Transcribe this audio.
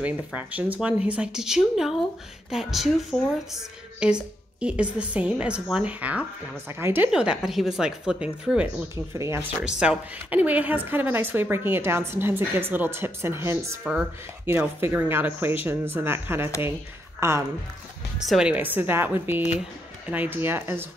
Doing the fractions one. And he's like, did you know that 2/4 is the same as 1/2? And I was like, I did know that, but he was like flipping through it and looking for the answers. So anyway, it has kind of a nice way of breaking it down. Sometimes it gives little tips and hints for, you know, figuring out equations and that kind of thing. So anyway, so that would be an idea as